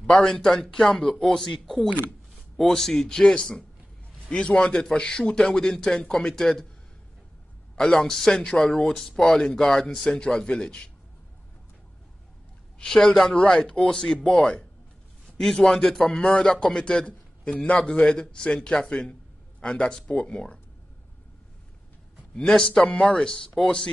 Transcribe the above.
Barrington Campbell, OC Cooley, OC Jason. He's wanted for shooting with intent committed along Central Road, Spalding Garden, Central Village. Sheldon Wright, OC Boy. He's wanted for murder committed in Naghead, St. Catherine, and that's Portmore. Nesta Morris, OC.